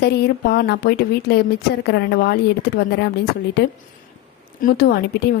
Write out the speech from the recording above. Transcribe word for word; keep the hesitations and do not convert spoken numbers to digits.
சரி இருப்பா, நான் போயிட்டு வீட்டில் மிச்சம் இருக்கிற ரெண்டு வாளி எடுத்துகிட்டு வந்துடுறேன் அப்படின்னு சொல்லிட்டு முத்துவை அனுப்பிட்டு இவங்க.